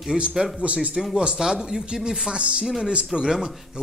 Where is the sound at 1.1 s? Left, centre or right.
Right.